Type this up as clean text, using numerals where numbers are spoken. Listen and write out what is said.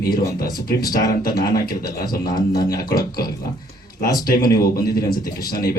Hero ಅಂತ, supreme star ಅಂತ ನಾನು ಹಾಕಿರೋದಲ್ಲ. ಸೊ ನಾನು ಹಾಕೊಳಕ್ಕೂ ಆಗಲ್ಲ. ಲಾಸ್ಟ್ ಟೈಮು ನೀವು ಬಂದಿದ್ದೀರಿ ಅನ್ಸುತ್ತೆ ಕೃಷ್ಣ.